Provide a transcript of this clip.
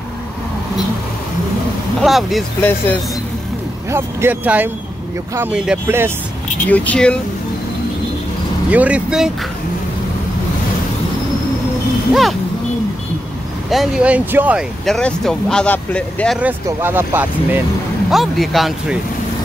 I love these places. You have to get time. You come in the place, you chill, you rethink. Yeah. And you enjoy the rest of other parts, man, of the country.